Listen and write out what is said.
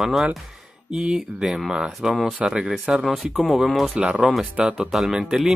Manual y demás. Vamos a regresarnos y como vemos la ROM está totalmente limpia.